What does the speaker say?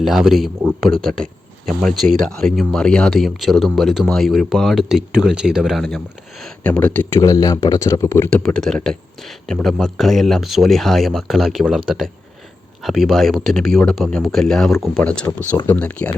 എല്ലാവരെയും ഉൾപ്പെടുത്തട്ടെ. നമ്മൾ ചെയ്ത അറിഞ്ഞും അറിയാതെയും ചെറുതും വലുതുമായി ഒരുപാട് തെറ്റുകൾ ചെയ്തവരാണ് നമ്മൾ. നമ്മുടെ തെറ്റുകളെല്ലാം പടച്ചിറപ്പ് പൊരുത്തപ്പെട്ട് തരട്ടെ. നമ്മുടെ മക്കളെയെല്ലാം സ്വാലിഹായ മക്കളാക്കി വളർത്തട്ടെ. ഹബീബായ മുത്തുനബിയോടൊപ്പം നമുക്കെല്ലാവർക്കും പടച്ചിറപ്പ് സ്വർഗം നൽകി.